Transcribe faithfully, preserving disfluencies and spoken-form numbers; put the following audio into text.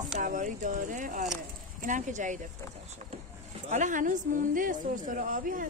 سواری داره. آره، اینم که جدید افتتاح شده. حالا هنوز مونده سرسره آبی.